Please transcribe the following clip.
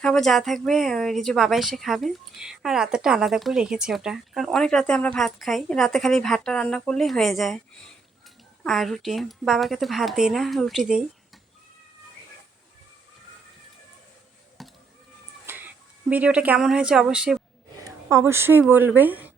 খাবো, যা থাকবে রিজু বাবা এসে খাবে। আর রাতেরটা আলাদা করে রেখেছি ওটা, কারণ অনেক রাতে আমরা ভাত খাই, রাতে খালি ভাতটা রান্না করলেই হয়ে যায়। আর রুটি, বাবাকে তো ভাত দিই না, রুটি দিই। ভিডিওটা কেমন হয়েছে অবশ্যই অবশ্যই বলবে।